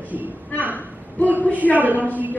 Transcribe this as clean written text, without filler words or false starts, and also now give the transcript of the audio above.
器。那不需要的东西就。